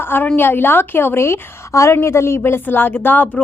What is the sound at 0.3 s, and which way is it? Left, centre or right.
A woman's voice, left.